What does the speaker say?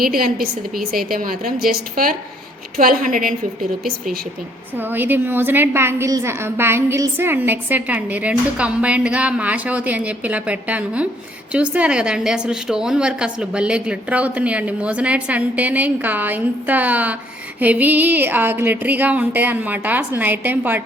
నీట్గా అనిపిస్తుంది పీస్ అయితే మాత్రం. Just for 1250 rupees, free shipping. So ఇది moissanite bangles and neck set అండి. రెండు కంబైన్డ్గా మ్యాచ్ అవుతాయి అని చెప్పి ఇలా పెట్టాను. చూస్తున్నారు కదండి, అసలు స్టోన్ వర్క్ అసలు భలే గ్లిటర్ అవుతున్నాయి అండి. మోజనైట్స్ అంటేనే ఇంకా ఇంత హెవీ గ్లిటరీగా ఉంటాయి అన్నమాట. అసలు నైట్ టైం.